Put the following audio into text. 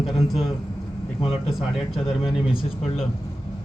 एक मला वाटतं 8:30च्या दरम्यान मेसेज पडलं.